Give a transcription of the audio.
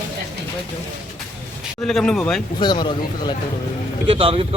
দিলে কেমন ভাই? উঠে আমার আগে উঠে লাগতে। টার্গেট।